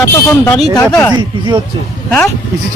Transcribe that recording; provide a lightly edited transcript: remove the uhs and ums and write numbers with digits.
এতক্ষণ দাঁড়িয়ে থাকা। পিসি হচ্ছে। হ্যাঁ। পিসি।